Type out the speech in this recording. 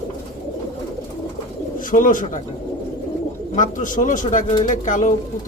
1600 টাকা, মাত্র 1600 টাকা হলে কালো।